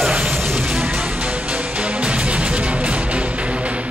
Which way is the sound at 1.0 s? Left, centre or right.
Right.